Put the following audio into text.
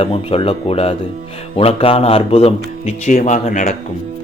சொல்லக்கூடாது. உனக்கான அற்புதம் நிச்சயமாக நடக்கும்.